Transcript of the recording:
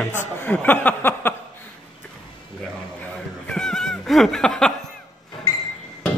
Yeah, on a ladder.